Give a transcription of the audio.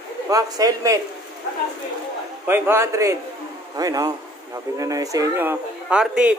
Box helmet. 500. Ayun oh. Sabi na sa inyo. RD.